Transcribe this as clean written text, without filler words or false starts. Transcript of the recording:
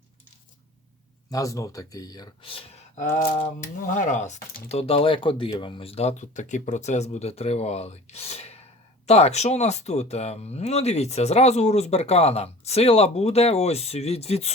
А знов таки Єр. Ну, гаразд, то далеко дивимось, да? Тут такий процес буде тривалий. Так, що у нас тут? Ну, дивіться, зразу Урус Беркана. Сила буде ось від.